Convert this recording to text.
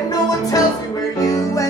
No one tells you where you